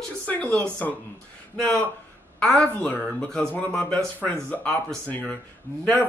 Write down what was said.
You sing a little something. Now, I've learned, because one of my best friends is an opera singer, never